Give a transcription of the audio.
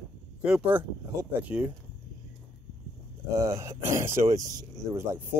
Cooper, I hope that's you. So there was like